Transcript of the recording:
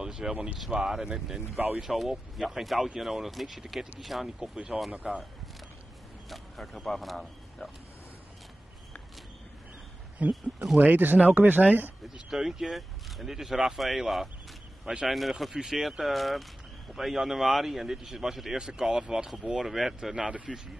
Dat is helemaal niet zwaar en die bouw je zo op. Je hebt geen touwtje nodig, niks. Er zitten kettingjes aan, die koppel je zo aan elkaar. Ja, ga ik er een paar van halen. Ja. En hoe heten ze nou ook weer, zei je? Dit is Teuntje en dit is Rafaela. Wij zijn gefuseerd op 1 januari en dit was het eerste kalf wat geboren werd na de fusie.